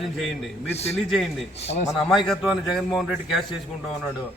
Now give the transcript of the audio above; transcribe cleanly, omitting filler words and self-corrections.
చేయండి, మీరు తెలియజేయండి. మన అమాయకత్వాన్ని జగన్మోహన్ రెడ్డి క్యాష్ చేసుకుంటూ ఉన్నాడు.